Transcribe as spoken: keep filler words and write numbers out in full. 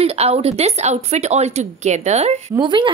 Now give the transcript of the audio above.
Out this outfit altogether. Moving.